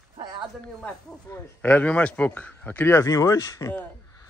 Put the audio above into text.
Ela dormiu mais pouco hoje. É, dormiu mais pouco. Ela queria vir hoje? É.